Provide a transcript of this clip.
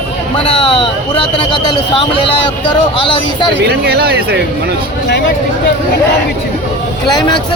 మన పురాతన కథలు స్వాములు ఎలా చెప్తారో అలా తీశారు. విలన్ ఎలా చేశారు మనోజ్? క్లైమాక్స్.